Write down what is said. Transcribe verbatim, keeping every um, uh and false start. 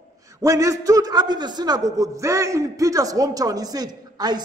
When he stood up in the synagogue there in Peter's hometown, he said, I